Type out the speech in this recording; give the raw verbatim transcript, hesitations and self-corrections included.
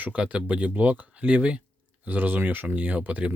Шукати бодіблок лівий. Зрозумів, що мені його потрібно.